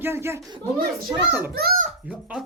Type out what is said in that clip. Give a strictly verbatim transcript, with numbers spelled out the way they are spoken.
Gel gel. Bunları dışarı atalım. Ya at.